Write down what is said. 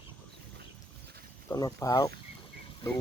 ต้นมะพร้าว ดู